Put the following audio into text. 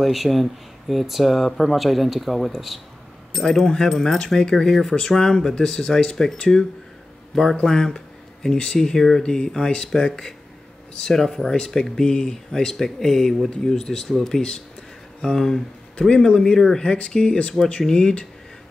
It's pretty much identical with this. I don't have a matchmaker here for SRAM, but this is iSpec 2 bar clamp, and you see here the iSpec set up for iSpec B, iSpec A would use this little piece. 3mm hex key is what you need.